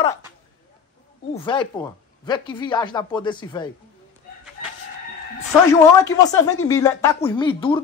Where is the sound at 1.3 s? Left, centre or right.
Centre.